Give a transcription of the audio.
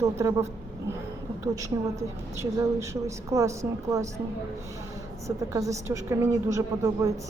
Треба уточнювати, чи залишились. Класні, класні. Це така застіжка, мені дуже подобається.